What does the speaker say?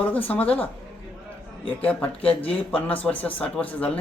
लागेल समाजाला. एका फटक्यात जे 50 वर्षात 60 वर्ष झालं.